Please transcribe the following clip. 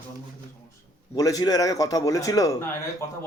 জন্মগত সমস্যা। বলেছিল এর আগে কথা বলেছিল? না, এর আগে কথা।